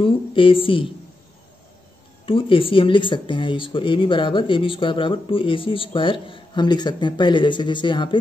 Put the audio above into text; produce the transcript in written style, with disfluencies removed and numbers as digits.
2ac हम लिख सकते हैं इसको, AB बराबर AB square बराबर 2ac square हम लिख सकते हैं पहले जैसे, जैसे यहाँ पे।